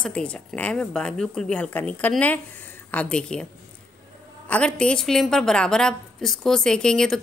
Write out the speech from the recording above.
सा तेज़ रखना है हमें, बिल्कुल भी हल्का नहीं करना है। आप देखिए, अगर तेज़ फ्लेम पर बराबर आप इसको सेकेंगे तो।